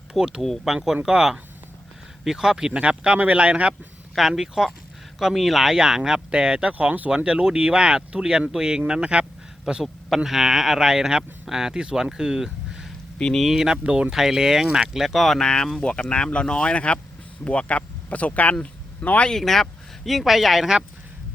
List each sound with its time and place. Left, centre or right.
0.1 s speech: centre
4.1 s speech: centre; by 7.1 s right
7.3 s speech: centre
9.7 s speech: centre
13.8 s speech: right
14.1 s speech: centre
15.4 s speech: centre
19.3 s speech: centre